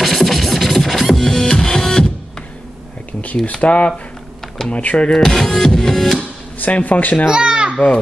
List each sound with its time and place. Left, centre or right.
0.0 s music: centre
3.1 s a sound: left
3.5 s speech: left
5.1 s music: centre
6.6 s a man's voice: left
7.2 s babbling: centre